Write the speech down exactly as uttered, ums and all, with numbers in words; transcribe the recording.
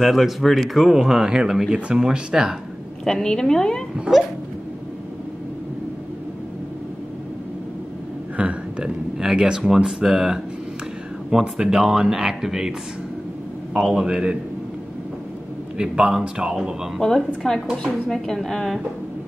That looks pretty cool, huh? Here, let me get some more stuff. Is that neat, Amelia? Huh, doesn't, I guess once the once the Dawn activates all of it, it it bonds to all of them. Well, look, it's kind of cool. She was making uh,